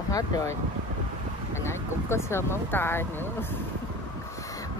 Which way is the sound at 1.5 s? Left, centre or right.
Centre.